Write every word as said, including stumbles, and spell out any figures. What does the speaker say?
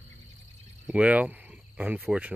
Well, unfortunately,